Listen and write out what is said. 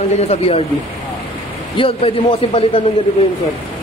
Ganyan sa BRB. Yun, pwede mo kasing palitan ng ganito yun, sir.